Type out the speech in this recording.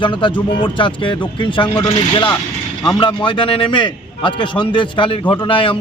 জনতা যুব মোর্চা আজকে দক্ষিণ সাংগঠনিক জেলা আমরা ময়দানে নেমে আজকে সন্দেশখালীর ঘটনায়।